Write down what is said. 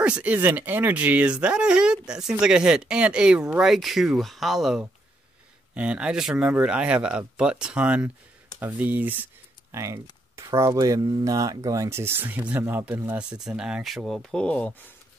First is an energy. Is that a hit? That seems like a hit. And a Raikou Holo. And I just remembered I have a butt ton of these. I probably am not going to sleeve them up unless it's an actual pull.